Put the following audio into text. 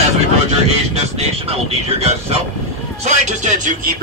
As we approach our Asian destination, I will need your guys' help. Scientists and zookeepers.